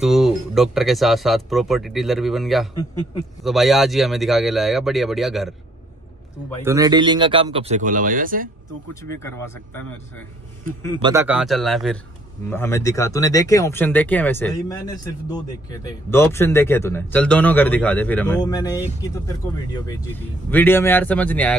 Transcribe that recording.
तू डॉक्टर के साथ साथ प्रॉपर्टी डीलर भी बन गया। तो भाई आज ही हमें दिखा के लाएगा बढ़िया बढ़िया घर। तू भाई तूने डीलिंग का काम कब से खोला भाई वैसे? तू कुछ भी करवा सकता है मेरे से। बता कहाँ चलना है फिर, हमें दिखा। तूने देखे ऑप्शन देखे हैं वैसे? भाई मैंने सिर्फ दो देखे थे। दो ऑप्शन देखे तूने? चल दोनों घर दिखा दे फिर हमें। दो मैंने एक की तो तेरे को वीडियो भेजी थी। वीडियो में यार समझ नहीं आया।